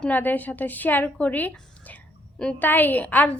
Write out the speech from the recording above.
আপনাদের সাথে শেয়ার করি। তাই আর।